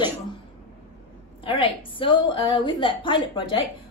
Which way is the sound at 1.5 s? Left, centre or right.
Centre.